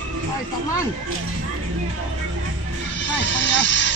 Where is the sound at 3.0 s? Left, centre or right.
Left.